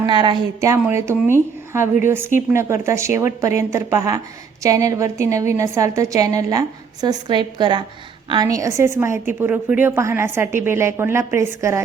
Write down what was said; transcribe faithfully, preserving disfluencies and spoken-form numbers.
आहे. त्यामुळे तुम्ही हा व्हिडिओ स्किप न करता शेवटपर्यंत पहा. चॅनलवरती नवीन असाल तर चॅनलला सबस्क्राईब करा आणि असेच माहितीपूर्वक व्हिडिओ पाहण्यासाठी बेल आयकॉनला प्रेस करा.